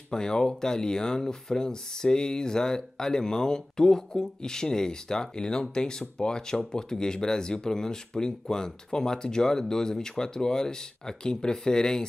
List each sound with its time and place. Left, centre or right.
0.1 s speech: centre